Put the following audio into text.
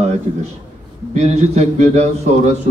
Ayetidir. Birinci tekbirden sonra.